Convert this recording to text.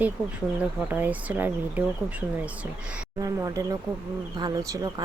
খুব সুন্দর ফটো এসেছিলো আর ভিডিও খুব সুন্দর এসেছিলো। আমার মডেলও খুব ভালো ছিল।